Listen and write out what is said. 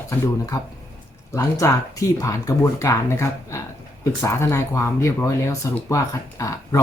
กันดูนะครับ หลังจากที่ผ่านกระบวนการนะครับ ปรึกษาทนายความเรียบร้อยแล้วสรุปว่าเรา